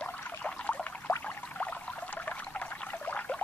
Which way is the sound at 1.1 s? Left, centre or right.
Left.